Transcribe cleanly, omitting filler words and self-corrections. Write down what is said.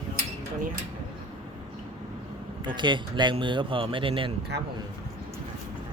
ตัวนี้นะ โอเค แรงมือก็พอไม่ได้แน่น ครับผม